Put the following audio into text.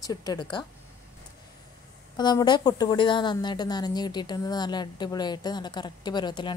ചുട്ടെടുക്കാം. അപ്പോൾ നമ്മുടെ പുട്ടുപൊടി ഇതാ നന്നായിട്ട് നനഞ്ഞ് കിട്ടിയിട്ടുണ്ട്. നല്ല അടിപൊളിയായിട്ട് നല്ല കറക്റ്റ് പരുവത്തിലാണ്.